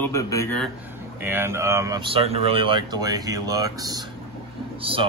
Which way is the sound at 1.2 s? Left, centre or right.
Centre.